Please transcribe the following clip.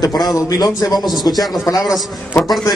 Temporada 2011. Vamos a escuchar las palabras por parte de